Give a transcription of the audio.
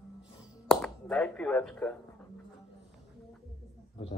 Daj piłeczkę.